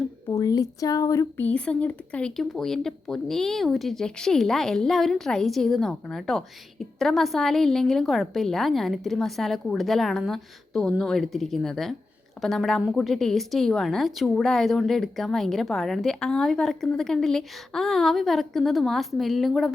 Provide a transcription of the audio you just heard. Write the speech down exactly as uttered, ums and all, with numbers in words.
പൊള്ളിച്ച ആ ഒരു പീസ് അങ്ങെടുത്ത് കഴിക്കുമ്പോൾ എന്റെ പൊന്നേ, ഒരു രക്ഷയില്ല. എല്ലാവരും ട്രൈ ചെയ്ത് നോക്കണം കേട്ടോ. ഇത്ര മസാല ഇല്ലെങ്കിലും കുഴപ്പമില്ല, ഞാനിത്തിരി മസാല കൂടുതലാണെന്ന് തോന്നുന്നു എടുത്തിരിക്കുന്നത്. അപ്പോൾ നമ്മുടെ അമ്മുക്കുട്ടി ടേസ്റ്റ് ചെയ്യുവാണ്. ചൂടായതുകൊണ്ട് എടുക്കാൻ ഭയങ്കര പാടാണ്. ഇത് ആവി പറക്കുന്നത് കണ്ടില്ലേ? ആ ആവി പറക്കുന്നതും ആ സ്മെല്ലും കൂടെ.